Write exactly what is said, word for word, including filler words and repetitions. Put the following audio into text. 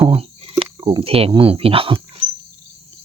ย กุ้งแทงมือพี่น้อง